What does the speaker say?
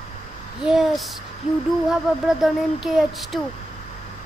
Yes, you do have a brother named KH2.